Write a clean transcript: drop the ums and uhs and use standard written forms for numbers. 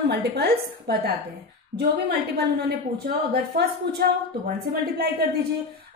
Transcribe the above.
Multiples बताते हैं। जो भी मल्टीपल उन्होंने पूछा हो, अगर फर्स्ट पूछा हो तो 1 से मल्टीप्लाई कर दीजिए।